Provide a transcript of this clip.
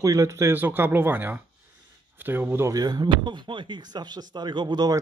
Ile tutaj jest okablowania w tej obudowie, bo w moich zawsze starych obudowach.